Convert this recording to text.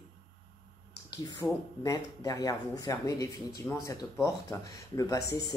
Qu'il faut mettre derrière vous, fermer définitivement cette porte. Le passé, c'est